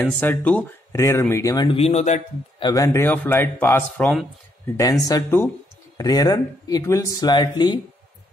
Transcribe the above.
Denser to rarer medium, and we know that when ray of light pass from denser to rarer, it will slightly